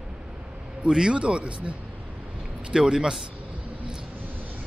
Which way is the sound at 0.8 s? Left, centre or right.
Centre.